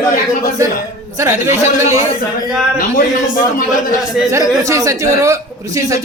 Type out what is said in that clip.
Sir, ಅಧಿವೇಶನದಲ್ಲಿ sir, ಕೃಷಿ ಸಚಿವರು.